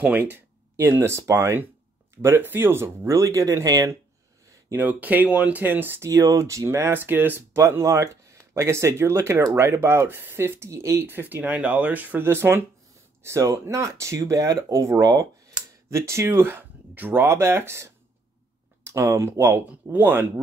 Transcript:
point in the spine, but it feels really good in hand. You know, K110 steel, Gmascus, button lock. Like I said, you're looking at right about $58, $59 for this one. So not too bad overall. The two drawbacks, well, one